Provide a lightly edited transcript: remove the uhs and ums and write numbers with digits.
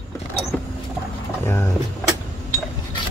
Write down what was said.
Yan.